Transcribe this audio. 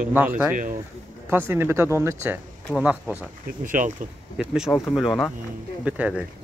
Naqd. Последний bitadi necha? Puli naqd bo'lsa. 76. 76 million bitadi.